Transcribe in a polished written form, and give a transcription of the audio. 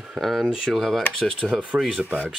And she'll have access to her freezer bag.